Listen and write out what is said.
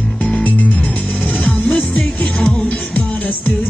I must take you home, but I still.